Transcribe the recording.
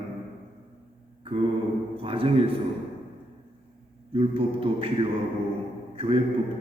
그 과정에서 율법도 필요하고 교회법도.